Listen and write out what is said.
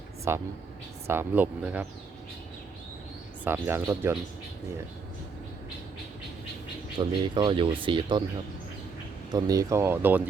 สามหลุมนะครับ สามยางรถยนต์นี่ ต้นนี้ก็อยู่4ต้นครับ ต้นนี้ก็โดน